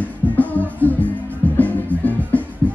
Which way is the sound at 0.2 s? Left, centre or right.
Left.